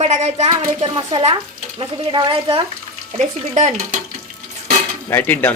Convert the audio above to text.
टाकायचा, मग त्याच्यावर मसाला मस्तपैकी ढवळायचं. Recipe done. Write it down.